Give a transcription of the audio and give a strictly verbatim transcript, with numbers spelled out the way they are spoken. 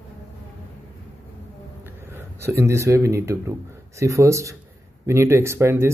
So in this way we need to prove. See, first we need to expand this.